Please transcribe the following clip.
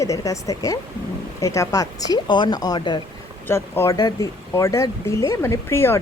এদের কাছ থেকে এটা পাচ্ছি on order. Order দিলে, মানে প্রি।